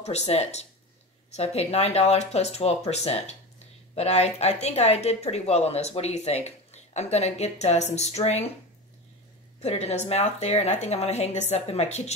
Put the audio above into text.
So I paid $9 plus 12%. But I think I did pretty well on this. What do you think? I'm going to get some string, put it in his mouth there, and I think I'm going to hang this up in my kitchen.